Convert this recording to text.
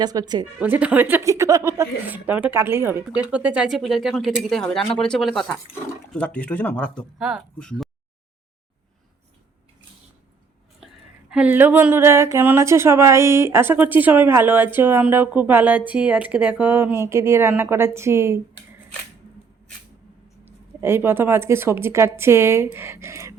করছে, বলছে টমেটো কি করবো, টমেটো কাটলেই হবে। টেস্ট করতে চাইছে, পূজাকে এখন খেতে দিতে হবে, রান্না করেছে বলে কথা। তো যা টেস্ট হয়েছে না, মারাত্মক। হ্যাঁ, খুব সুন্দর। হ্যালো বন্ধুরা, কেমন আছো সবাই? আশা করছি সবাই ভালো আছো, আমরাও খুব ভালো আছি। আজকে দেখো মেয়েকে দিয়ে রান্না করাচ্ছি। এই প্রথম আজকে সবজি কাটছে।